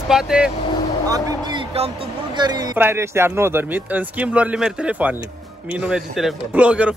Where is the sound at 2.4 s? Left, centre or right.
Centre.